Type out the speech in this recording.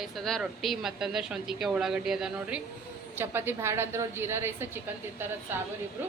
Rice ಅದ, ರೊಟ್ಟಿ ಮತ್ತಂದ್ರೆ ಶೊಂತಿಕೆ ಉಳ್ಳಾಗಡ್ಡಿ ಅದ ನೋಡ್ರಿ. ಚಪಾತಿ ಬ್ಯಾಡ ಅಂದ್ರೆ ಅವ್ರು ಜೀರಾ ರೈಸ್ ಚಿಕನ್ ತಿಂತಾರ ಸಾಬರ್ ಇಬ್ರು.